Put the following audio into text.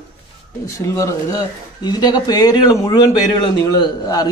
Silver. ഇതിന്റെയൊക്കെ പേരുകൾ, മുഴുവൻ പേരുകൾ നിങ്ങൾ.